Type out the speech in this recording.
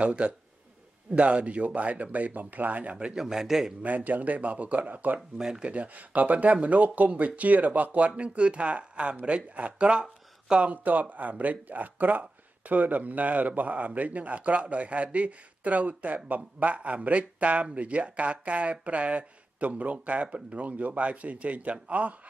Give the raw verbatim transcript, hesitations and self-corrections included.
ត្រូវតែដើរនយោបាយដើម្បីបំផ្លាញអាមេរិកមិនមែនទេមិនមែនអញ្ចឹងទេបងប្អូនគាត់គាត់មិនមែនគិតអញ្ចឹងក៏ប៉ុន្តែមនោគមវិជ្ជារបស់គាត់នឹងគឺថាអាមេរិកអាក្រក់កងទ័ពអាមេរិកអាក្រក់ធ្វើដំណើររបស់អាមេរិកនឹងអាក្រក់ដោយហេតុនេះត្រូវតែបំបាក់អាមេរិកតាមរយៈការកែប្រែទម្រង់កែទម្រង់នយោបាយផ្សេងៗទាំងអស់។